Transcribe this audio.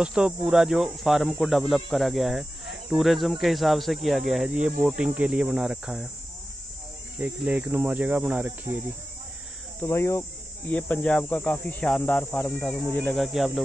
दोस्तों पूरा जो फार्म को डेवलप करा गया है टूरिज्म के हिसाब से किया गया है जी। ये बोटिंग के लिए बना रखा है, एक लेक नुमा जगह बना रखी है जी। तो भाइयों ये पंजाब का काफ़ी शानदार फार्म था, तो मुझे लगा कि आप लोग।